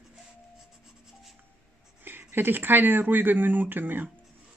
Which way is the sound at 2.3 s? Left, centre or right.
Right.